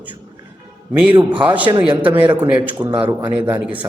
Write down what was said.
మీరు భాషను ఎంత మేరకు నేర్చుకున్నారు అనే దానికి.